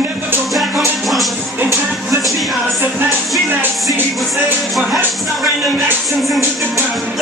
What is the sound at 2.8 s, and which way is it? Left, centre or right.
Music, right.